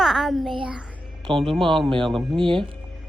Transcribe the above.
Almaya. Dondurma almayalım. Niye?